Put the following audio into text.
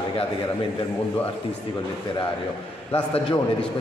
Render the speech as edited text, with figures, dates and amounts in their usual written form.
Legate chiaramente al mondo artistico e letterario. La stagione di